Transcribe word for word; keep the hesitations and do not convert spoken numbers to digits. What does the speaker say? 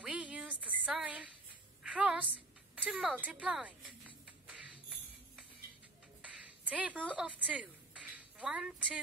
We use the sign cross to multiply. Table of two. one, two.